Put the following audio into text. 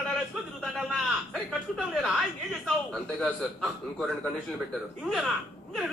వేసుకొని తిరుగుతాండాలనా? సరే కట్టుకుంటావు లేరా, ఇంకేం చేస్తావు? అంతేకాదు సార్, ఇంకో 2 కండిషన్లు పెట్టారు. ఇంగనా? ఇంకా?